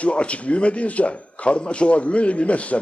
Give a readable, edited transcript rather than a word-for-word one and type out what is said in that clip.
Açık büyümediyse, karnın aç olarak büyümediyse bilmezsin sen.